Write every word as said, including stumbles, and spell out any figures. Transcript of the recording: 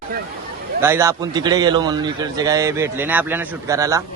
Guys, आपण तिकडे गेलो म्हणून इकडचे काय भेटले नाही आपल्याला शूट करायला.